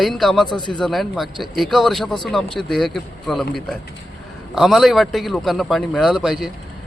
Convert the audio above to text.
ऐन कामाचा सीझन आहे आणि मागच्या एका वर्षापासून आमचे देयके प्रलंबित आहेत. आम्हालाही वाटते की लोकांना पाणी मिळालं पाहिजे.